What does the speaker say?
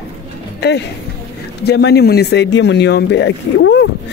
Jamani munisaidie, muniombe aki. Woo.